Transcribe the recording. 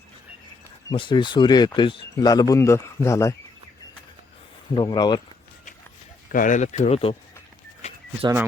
मस्त सूर्य येतोय, लालबुंद झालाय डोंगरावर. गाड्याला फिरवतो. जाणार.